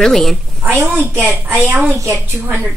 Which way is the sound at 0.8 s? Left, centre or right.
Right.